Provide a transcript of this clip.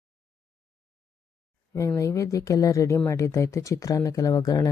ಇವಾಗ ನೈವೇದ್ಯಕ್ಕೆಲ್ಲ ರೆಡಿ ಮಾಡಿದ್ದಾಯಿತು. ಚಿತ್ರಾನ್ನಕ್ಕೆಲ್ಲ ಒಗ್ಗರಣೆ.